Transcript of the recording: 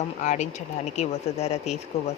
ఆడించడానికి వసుధర తీసుకు.